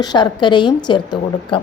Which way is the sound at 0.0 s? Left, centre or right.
Centre.